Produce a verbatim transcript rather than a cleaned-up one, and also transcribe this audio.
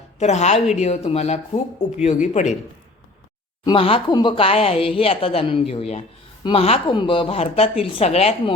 तर हा व्हिडिओ तुम्हाला खूप उपयोगी पडेल. महाकुंभ काय आहे हे आता जाणून घेऊया. महाकुंभ भारतातील सगळ्यात मो.